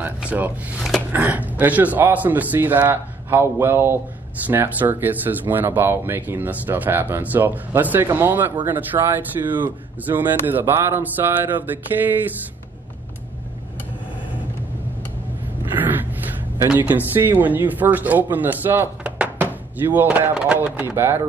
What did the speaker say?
So it's just awesome to see that, how well SnapCircuits has went about making this stuff happen. So let's take a moment. We're going to try to zoom into the bottom side of the case. And you can see when you first open this up, you will have all of the